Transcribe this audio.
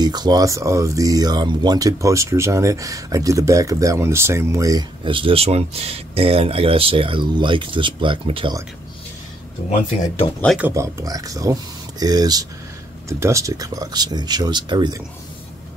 Cloth of the wanted posters on it. I did the back of that one the same way as this one, and I gotta say, I like this black metallic. The one thing I don't like about black, though, is the dusted box, and it shows everything.